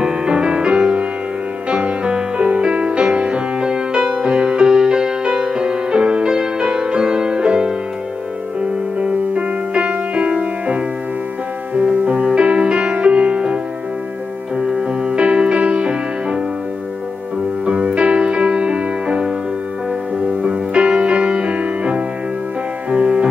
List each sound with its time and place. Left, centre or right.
0.0 s music: right
9.0 s music: right
14.6 s music: right
17.6 s music: right
20.4 s music: right